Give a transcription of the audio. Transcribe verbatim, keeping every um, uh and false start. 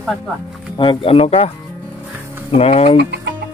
Nag ano ka? Nag.